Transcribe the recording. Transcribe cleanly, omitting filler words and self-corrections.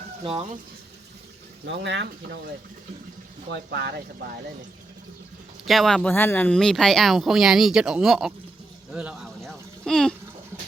หนองน้ำพี่น้องเอ้ย ปล่อยปลาได้สบายเลยนี่ เจ้าว่าบ่ทันอันมีไผเอาของยานี่จนออกงอก เออ เราเอาแล้ว